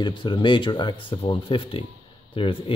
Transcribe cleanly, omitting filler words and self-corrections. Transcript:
Ellipse with a major axis of 150. There's